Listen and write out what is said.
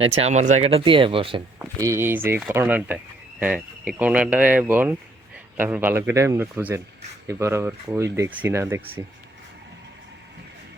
আচ্ছা, আমার জায়গাটা দিয়ে বসেন, এই এই যে কর্নারটায়, হ্যাঁ এই কর্নারটায় বন, তারপর ভালো করে এমনি খুঁজেন এই বরাবর কই দেখছি না দেখছি।